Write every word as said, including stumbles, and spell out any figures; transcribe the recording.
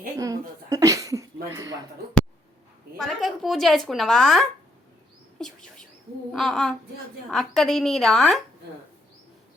మంచిగా పడతారు. పలకకు పూజ చేసుకున్నావా? ఆ, ఆ. అక్కది నీదా?